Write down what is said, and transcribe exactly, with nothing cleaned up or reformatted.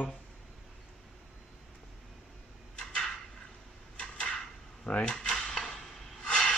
Right?